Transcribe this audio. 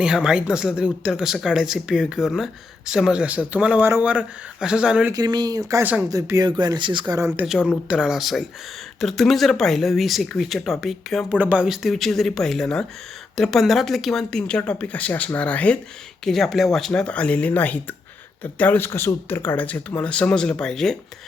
हा माहीत नसलं तरी उत्तर कसं काढायचं PYQवरनं समजलं असतं. तुम्हाला वारंवार असं जाणवेल की मी काय सांगतो, PYQ analysis करा आणि त्याच्यावरून उत्तर आलं असेल. तर तुम्ही जर पाहिलं 20-21चे टॉपिक किंवा पुढं 22-23चे जरी पाहिलं ना, तर 15तले किमान 3-4 टॉपिक असे असणार आहेत की जे आपल्या वाचनात आलेले नाहीत. तर त्यावेळेस कसं उत्तर काढायचं हे तुम्हाला समजलं पाहिजे.